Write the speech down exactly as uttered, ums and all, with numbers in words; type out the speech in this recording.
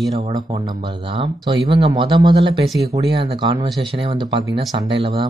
ஹீரோவோட phone number தான். So இவங்க மொத முதல்ல பேசிக்கக்கூடிய அந்த கான்வர்சேஷனே வந்து பார்த்தீங்கன்னா சண்டையில தான்.